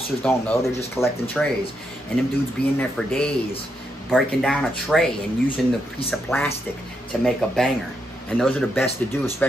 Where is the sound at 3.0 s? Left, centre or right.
Centre.